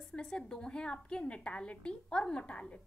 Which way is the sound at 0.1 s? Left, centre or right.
Centre.